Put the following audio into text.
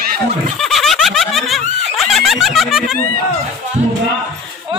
Puga.